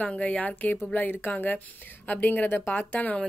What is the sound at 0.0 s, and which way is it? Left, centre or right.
Speech, left.